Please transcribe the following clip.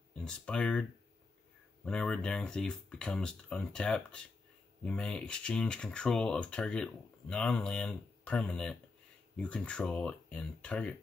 Inspired. Whenever Daring Thief becomes untapped, you may exchange control of target non-land permanent you control and target.